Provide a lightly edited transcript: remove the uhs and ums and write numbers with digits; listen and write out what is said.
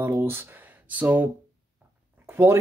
Models. So quality.